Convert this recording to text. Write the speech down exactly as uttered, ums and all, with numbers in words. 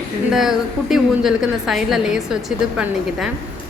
இந்த குட்டி ஊஞ்சலுக்கு இந்த சைடில் லேஸ் வச்சு இது பண்ணிக்கிட்டேன்.